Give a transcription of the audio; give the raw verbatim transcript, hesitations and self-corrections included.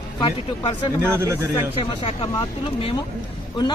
Forty two percent సంక్షేమ శాఖ మాత్రులు మేము ఉన్న.